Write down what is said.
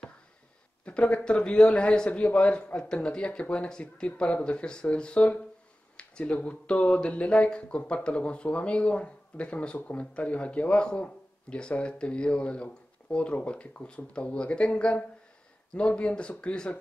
Espero que este video les haya servido para ver alternativas que pueden existir para protegerse del sol. Si les gustó, denle like, compártalo con sus amigos, déjenme sus comentarios aquí abajo, ya sea de este video o de otro, o cualquier consulta o duda que tengan. No olviden de suscribirse al